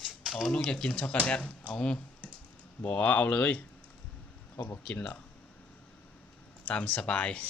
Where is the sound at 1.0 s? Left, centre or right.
Left.